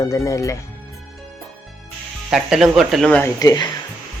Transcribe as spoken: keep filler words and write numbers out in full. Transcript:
തന്നെയല്ലേ, തട്ടലും കൊട്ടലുമായിട്ട്.